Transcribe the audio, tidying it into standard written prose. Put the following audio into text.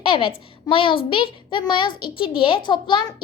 Evet, mayoz 1 ve mayoz 2 diye toplam